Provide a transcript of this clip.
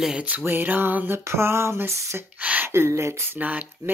Let's wait on the promise. Let's not